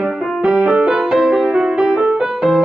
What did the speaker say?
(no speech)